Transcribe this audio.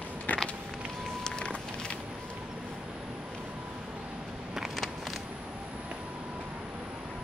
(no speech)